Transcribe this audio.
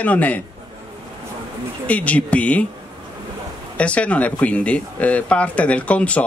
Non è IGP e se non è quindi parte del consorzio.